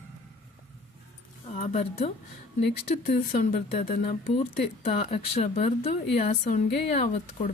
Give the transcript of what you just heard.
ಆ ಬರ್ದು ನೆಕ್ಸ್ಟ್ ತಿ ಸೌಂಡ್ ಬರುತ್ತೆ, ಅದನ್ನು ಪೂರ್ತಿ ತ ಅಕ್ಷರ ಬರೆದು ಈ ಆ ಸೌಂಡ್ಗೆ ಯಾವತ್ತು ಕೊಡಬೇಕು.